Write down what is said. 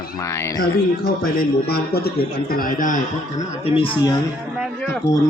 ถ้าวิ่งเข้าไปในหมู่บ้านก็จะเกิดอันตรายได้ เพราะฉะนั้นอาจจะมีเสียงตะโกน